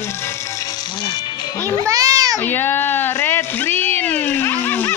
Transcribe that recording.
Imbang. Iya, red, green.